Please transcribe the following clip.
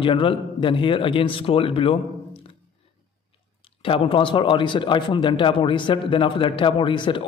General, then here again scroll it below, tap on transfer or reset iPhone, then tap on reset, then after that tap on reset.